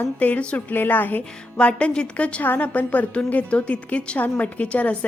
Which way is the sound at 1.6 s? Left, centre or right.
Centre.